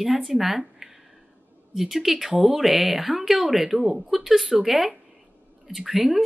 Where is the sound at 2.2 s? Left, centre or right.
Centre.